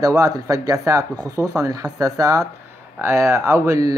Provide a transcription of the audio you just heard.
أدوات الفقاسات وخصوصا الحساسات أو.